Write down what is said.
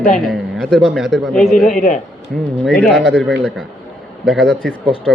হ্যাঁ, হাতের বামে, হাতের বামে। এই যে এটা। এই যে বাংলাদেশ ব্যাংক লেখা দেখা যাচ্ছে স্পষ্ট।